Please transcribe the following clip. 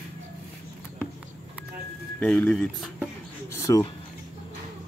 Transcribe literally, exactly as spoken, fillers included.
Then you leave it. So.